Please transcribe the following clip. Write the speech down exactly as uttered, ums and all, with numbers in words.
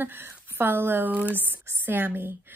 Follows Sammy.